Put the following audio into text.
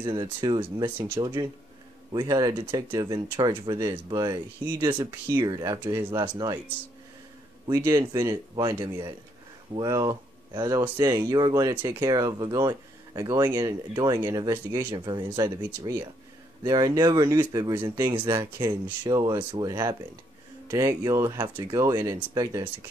And the two missing children? We had a detective in charge for this, but he disappeared after his last nights. We didn't find him yet. Well, as I was saying, you are going to take care of going and doing an investigation from inside the pizzeria. There are never newspapers and things that can show us what happened. Tonight you'll have to go and inspect the